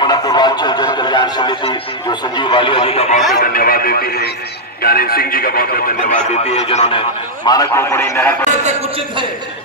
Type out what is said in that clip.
पूर्वांचल जन कल्याण समिति जो संजीव वालिया जी का बहुत बहुत धन्यवाद देती है, ज्ञानेन्द्र सिंह जी का बहुत बहुत धन्यवाद देती है, जिन्होंने मानक मोपड़ी नहर तक उचित है।